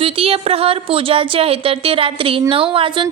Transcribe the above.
द्वितीय प्रहर पूजा जी आहे तर ती रात्री 9 वाजून.